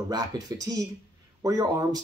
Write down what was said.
Rapid fatigue, where your arms